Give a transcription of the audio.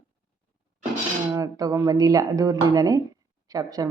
ತೊಗೊಂಬಂದಿಲ್ಲ, ದೂರದಿಂದನೇ capture.